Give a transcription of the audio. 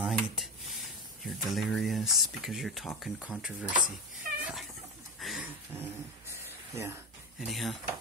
Night. You're delirious because you're talking controversy. Yeah. Anyhow.